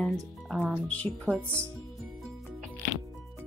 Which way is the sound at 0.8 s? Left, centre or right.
Centre.